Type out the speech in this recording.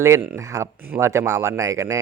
ล่นๆนะครับ ว่าจะมาวันไหนกันแน่